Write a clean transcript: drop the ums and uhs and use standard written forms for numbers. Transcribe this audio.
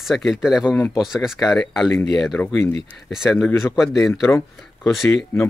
Che il telefono non possa cascare all'indietro, quindi essendo chiuso qua dentro così non